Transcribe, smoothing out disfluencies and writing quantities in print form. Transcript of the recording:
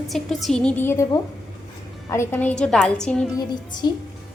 একটু চিনি দিয়ে দেব, আর এখানে এই যে ডালচিনি দিয়ে দিচ্ছি।